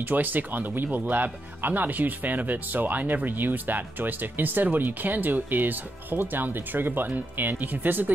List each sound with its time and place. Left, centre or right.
0.0 s speech: right